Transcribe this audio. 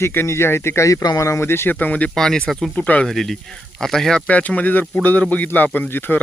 ठिकाणी जे आहे ते काही प्रमाणामध्ये शेतामध्ये पाणी साचून तुटाळ झालेली. आता ह्या पॅचमध्ये जर पुढं जर बघितलं आपण जिथं.